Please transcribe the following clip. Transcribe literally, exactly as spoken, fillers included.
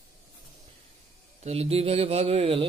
তাহলে দুই ভাগে ভাগ হয়ে গেল।